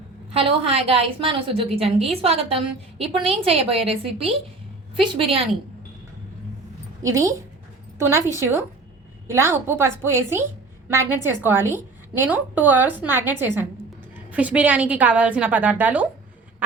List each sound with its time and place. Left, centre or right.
0.3 s a woman's voice: right
7.0 s a woman's voice: centre